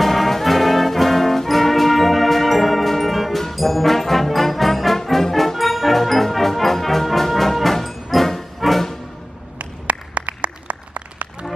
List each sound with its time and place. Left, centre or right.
0.0 s brass instrument: centre
9.6 s applause: right